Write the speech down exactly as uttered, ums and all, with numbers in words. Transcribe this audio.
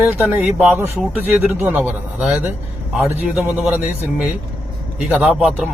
തന്നെ ഈ ഭാഗം ഷൂട്ട് ചെയ്തിരുന്നു എന്നാണ് പറയുന്നത്. അതായത് ആടുജീവിതം എന്ന് പറയുന്ന ഈ സിനിമയിൽ ഈ കഥാപാത്രം.